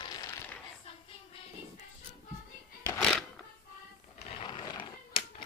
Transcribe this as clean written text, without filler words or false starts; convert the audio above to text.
There's something really special.